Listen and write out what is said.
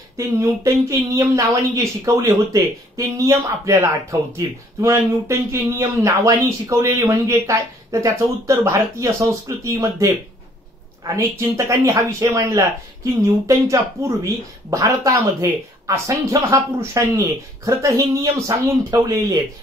ते न्यूटनचे नियम नावाने जे शिकवले होते ते नियम आपल्याला आठवतील. तुम्हाला न्यूटनचे नियम नावाने शिकवलेले म्हणजे काय, तर त्याचं उत्तर भारतीय संस्कृतीमध्ये अनेक चिंतकांनी हा विषय मांडला की न्यूटनच्या पूर्वी भारतामध्ये असंख्य महापुरुषांनी खरं तर हे नियम सांगून ठेवलेले आहेत.